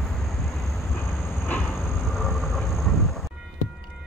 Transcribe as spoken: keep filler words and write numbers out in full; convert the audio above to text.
(no speech)